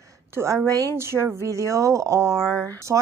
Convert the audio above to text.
To arrange your video or sort